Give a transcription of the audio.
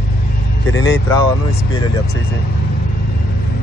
Querendo entrar lá no espelho ali, ó, pra vocês verem.